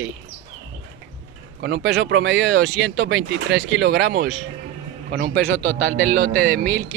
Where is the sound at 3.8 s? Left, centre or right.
Right.